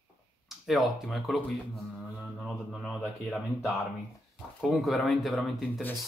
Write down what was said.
È ottimo, eccolo qui, non ho da che lamentarmi. Comunque veramente, veramente interessante.